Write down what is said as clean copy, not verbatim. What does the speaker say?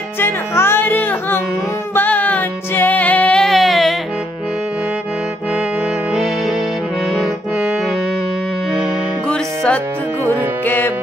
हर हम बाचे। गुर सतगुर के।